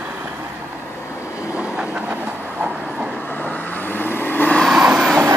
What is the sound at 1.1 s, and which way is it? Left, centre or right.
Train, left.